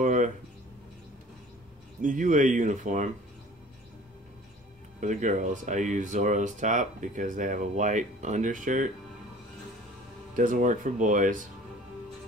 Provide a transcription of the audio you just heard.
For the UA uniform, for the girls, I use Zoro's top because they have a white undershirt. Doesn't work for boys.